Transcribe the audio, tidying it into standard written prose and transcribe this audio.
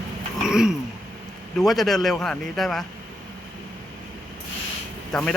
ดูว่าจะเดินเร็วขนาดนี้ได้ไหม จำไม่ได้